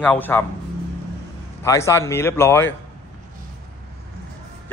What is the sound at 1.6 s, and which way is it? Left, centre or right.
Speech, centre.